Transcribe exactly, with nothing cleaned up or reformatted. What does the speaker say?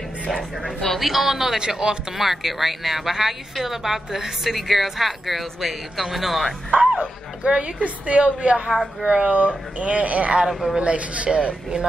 So. Well, we all know that you're off the market right now, but how you feel about the City Girls, Hot Girls wave going on? Oh, girl, you can still be a hot girl in and out of a relationship, you know?